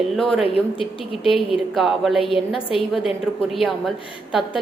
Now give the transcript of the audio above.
எல்லோரையும் திட்டிக்கிட்டே இருக்கா. அவளை என்ன செய்வதென்று புரியாமல்.